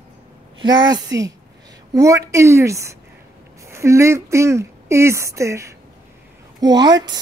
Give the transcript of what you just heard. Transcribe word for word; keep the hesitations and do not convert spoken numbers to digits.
Lassie, what is flipping Easter? What?